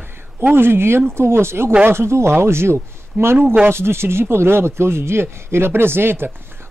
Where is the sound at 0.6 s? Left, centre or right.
Right.